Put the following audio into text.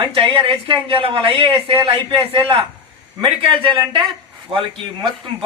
మంచి higher education చేయాలి, వాళ్ళు ఐఏఎస్ చేయాలి, ఐపీఎస్ చేయాలా, మెడికల్ చేయాలంటే వాళ్ళకి మొత్తం.